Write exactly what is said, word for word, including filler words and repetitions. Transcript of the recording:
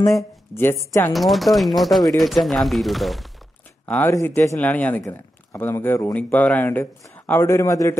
Just അങ്ങോട്ടോ ഇങ്ങോട്ടോ വെടിവെച്ചാൽ ഞാൻ തീരും കേട്ടോ. ആ ഒരു സിറ്റുവേഷനിലാണ് ഞാൻ നിൽക്കുന്നത്. അപ്പോൾ നമുക്ക് റൂണിക് പവർ ആയതുകൊണ്ട് അവിടെ ഒരു മതിലിട്ട്.